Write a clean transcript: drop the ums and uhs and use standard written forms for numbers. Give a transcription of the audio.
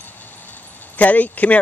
Teddy, come here.